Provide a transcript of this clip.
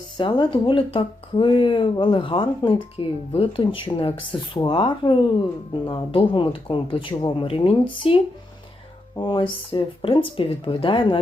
Але доволі таки елегантний, такий витончений аксесуар на довгому такому плечовому ремінці. Ось, в принципі, відповідає.